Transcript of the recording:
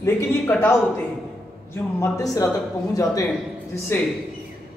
लेकिन ये कटाव होते हैं जो मध्य सिरा तक पहुंच जाते हैं, जिससे।